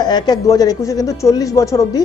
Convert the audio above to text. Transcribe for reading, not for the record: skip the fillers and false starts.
1/1/2021-এ কিন্তু 40 বছর অবধি।